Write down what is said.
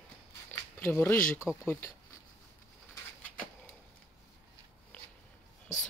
Прям рыжий какой-то.